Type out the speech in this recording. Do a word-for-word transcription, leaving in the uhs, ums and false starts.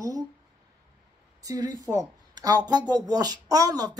Two, three, four. I'll come go wash all of them.